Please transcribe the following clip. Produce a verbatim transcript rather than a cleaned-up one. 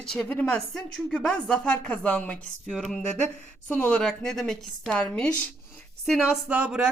Çevirmezsin çünkü ben zafer kazanmak istiyorum dedi. Son olarak ne demek istermiş? Seni asla bırak.